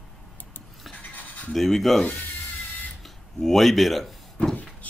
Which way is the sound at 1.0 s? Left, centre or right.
Left.